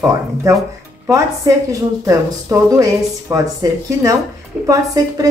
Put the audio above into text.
Forma. Então, pode ser que juntamos todo esse, pode ser que não, e pode ser que